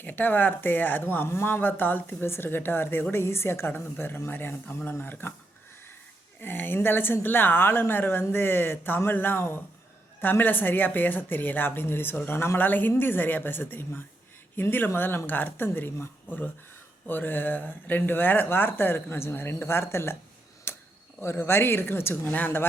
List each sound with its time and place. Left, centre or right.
0.0 s speech: left
2.2 s speech: left
6.4 s speech: left
20.7 s a sound: left
21.2 s speech: left
22.3 s speech: left